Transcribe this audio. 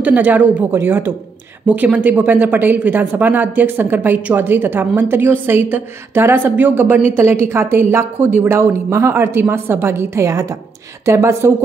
નજારો ઊભો કર્યો હતો. મુખ્યમંત્રી ભૂપેન્દ્ર પટેલ, વિધાનસભાના અધ્યક્ષ શંકરભાઈ ચૌધરી તથા મંત્રીઓ સહિત ધારાસભ્યો ગબ્બરની તલેટી ખાતે લાખો દીવડાઓની મહાઆરતીમાં સહભાગી થયા હતા. ત્યારબાદ સૌ